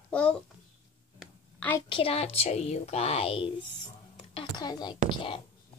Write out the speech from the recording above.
Well, I cannot show you guys because I can't.